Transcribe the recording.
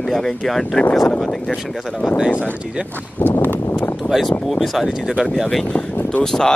आ गई कि हाँ ड्रिप कैसे लगाते हैं, इंजेक्शन कैसे लगाते हैं, ये सारी चीज़ें। तो गाइस वो भी सारी चीज़ें करनी आ गई। तो।